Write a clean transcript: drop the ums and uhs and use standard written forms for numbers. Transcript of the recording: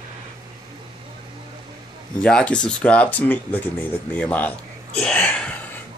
Y'all can subscribe to me. Look at me in my... Yeah.